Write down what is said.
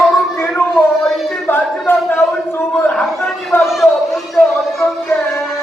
너무 괴로워. 이제 마지막 나온 수업은 한 가지밖에 없는데 어떡해.